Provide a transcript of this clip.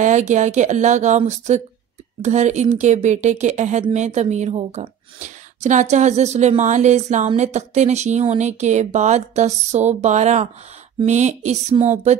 गया कि अल्लाह का मुस्तक घर इनके बेटे के अहद में तमीर होगा। चुनांचे हज़रत सुलेमान अलैहिस्सलाम ने तख्ते नशीं होने के बाद 1012 में इस मोहब्बत।